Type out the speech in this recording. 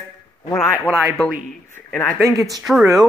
What I believe, and I think it's true.